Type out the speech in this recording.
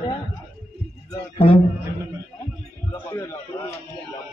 Hello.